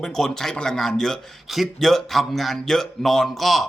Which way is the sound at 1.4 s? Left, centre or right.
Centre.